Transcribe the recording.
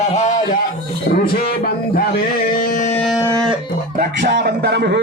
ఋషి బంధవే రక్షాబంధనము.